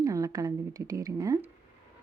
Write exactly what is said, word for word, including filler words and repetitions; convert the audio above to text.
நல்லா கலந்து விட்டுட்டே இருங்க.